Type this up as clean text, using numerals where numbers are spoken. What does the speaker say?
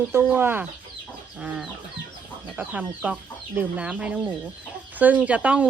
ตัว แล้วก็ทำก๊อกดื่มน้ำให้น้องหมู ซึ่งจะต้อง